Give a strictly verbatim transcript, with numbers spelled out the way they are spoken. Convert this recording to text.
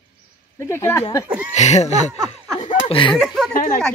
Nĩkĩ kĩra? Hena.